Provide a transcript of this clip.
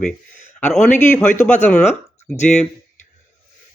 আর অনেকেই হয়তো বা জানো না যে।